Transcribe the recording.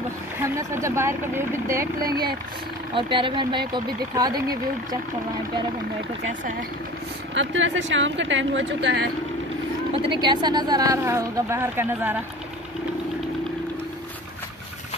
हमने सोचा बाहर का व्यू भी देख लेंगे और प्यारे बहन भाई को भी दिखा देंगे। व्यू चेक कर रहे हैं प्यारे बहन भाई को कैसा है। अब तो वैसे शाम का टाइम हो चुका है, पता नहीं कैसा नज़र आ रहा होगा बाहर का नज़ारा।